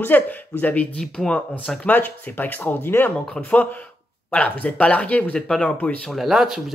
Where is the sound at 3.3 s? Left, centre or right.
Left.